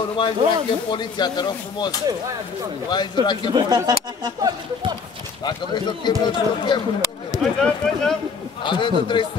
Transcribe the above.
Nu mai înjura, chem poliția, te rog frumos. Nu mai înjura, chem poliția. Dacă vrei să o chem, eu o chem. Amendă 300.